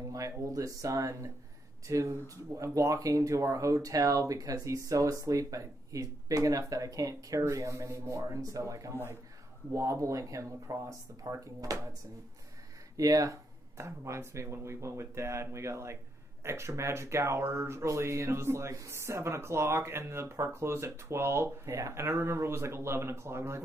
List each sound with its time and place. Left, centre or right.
0.1 s speech: right
12.9 s speech: right